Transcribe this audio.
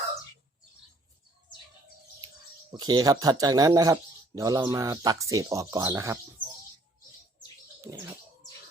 โอเคครับ ถัดจากนั้นนะครับ เดี๋ยวเรามาตักเศษออกก่อนนะครับ นี่ครับ